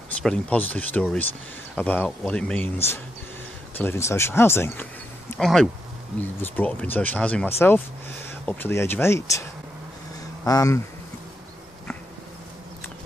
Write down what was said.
Spreading positive stories about what it means to live in social housing. I was brought up in social housing myself, up to the age of 8.